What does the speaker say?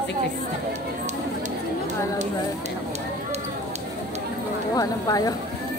Si Krista. Alam na. Kukuha ng payo.